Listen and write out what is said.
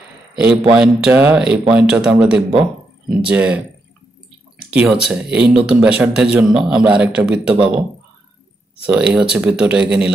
এই পয়েন্টটাতে আমরা দেখব যে কি হচ্ছে। এই নতুন ব্যাসার্ধের জন্য আমরা আরেকটা বৃত্ত পাবো। সো এই হচ্ছে বৃত্তটা এঁকে নিলাম।